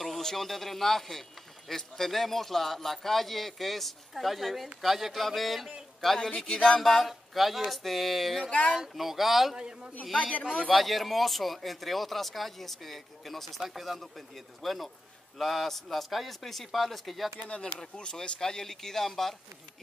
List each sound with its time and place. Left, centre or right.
0.0 s a man's voice: centre
5.9 s speech: centre
6.8 s speech: centre
8.5 s speech: left
8.9 s speech: centre
9.6 s a man's voice: centre
10.7 s speech: centre
17.9 s speech: left; by 19.3 s centre